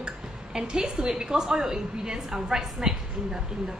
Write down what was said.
And taste to it because all your ingredients are right smack in the